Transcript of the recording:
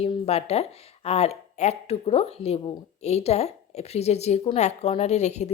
Butter আর এক টুকরো লেবু। এইটা ফ্রিজের যে কোনো এক কর্নারে রেখে।